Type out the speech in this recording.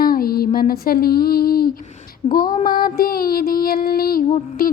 ಈ ಮನಸ್ಸಲಿ. ಗೋಮಾತೆ ಎದೆಯಲ್ಲಿ ಹುಟ್ಟಿ.